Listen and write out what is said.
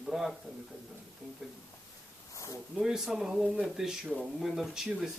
Брак там і так далі, тому подібне. От. Ну і саме головне те, що ми навчилися.